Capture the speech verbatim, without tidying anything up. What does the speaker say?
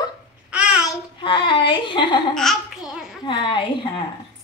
Hi. Hi. Hi. Ha.